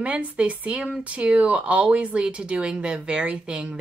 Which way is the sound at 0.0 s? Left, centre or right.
Right.